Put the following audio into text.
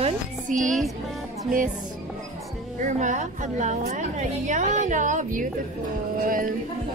Si Miss Irma Adlawan. Ayan, oh, beautiful.